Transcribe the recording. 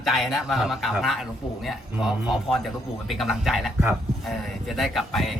ใจนะมากราบพระหลวงปู่เนี่ยขอพรจากหลวงปู่มันเป็นกำลังใจแล้ว ครับ จะได้กลับไป